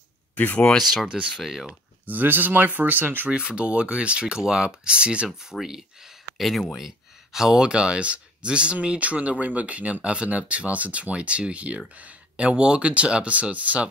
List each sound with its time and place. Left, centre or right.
0.4 s speech: left
1.3 s speech: centre
2.0 s speech: right
3.3 s speech: right
5.4 s speech: centre
7.3 s speech: centre
7.6 s speech: right